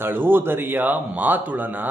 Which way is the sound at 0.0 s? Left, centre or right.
Right.